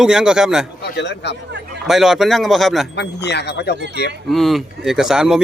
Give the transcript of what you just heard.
ลูกหยังก็ครับนะ เก้าเจริญครับ ใบหลอดมันยังบ่ครับนะ มันเหี่ยครับ เขาเจ้าบ่เก็บ เอกสารบ่